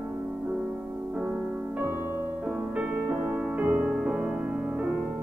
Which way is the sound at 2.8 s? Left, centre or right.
Right.